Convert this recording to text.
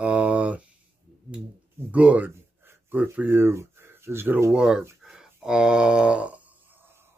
Good. Good for you. It's going to work.